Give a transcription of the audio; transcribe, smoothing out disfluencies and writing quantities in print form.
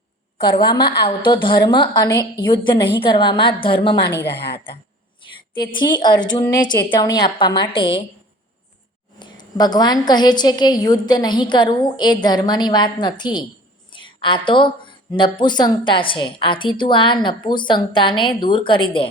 કરવામાં આવતો ધર્મ અને યુદ્ધ નહીં કરવામાં ધર્મ માની રહ્યા હતા. તેથી અર્જુનને ચેતવણી આપવા માટે ભગવાન કહે છે કે યુદ્ધ નહીં કરવું એ ધર્મની વાત નથી, આ તો નપુંસકતા છે. આથી તું આ નપુંસકતાને દૂર કરી દે.